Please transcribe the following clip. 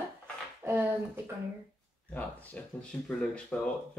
Ik kan hier. Ja, het is echt een superleuk spel.